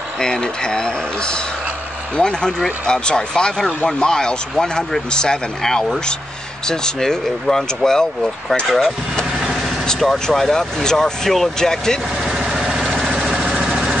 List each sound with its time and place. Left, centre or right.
0.2 s speech: centre
9.5 s vehicle: centre
10.3 s speech: centre
12.3 s vehicle: centre